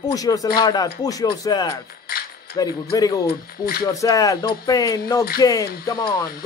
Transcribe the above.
Push yourself harder, push yourself. Very good, very good. Push yourself. No pain, no gain. Come on.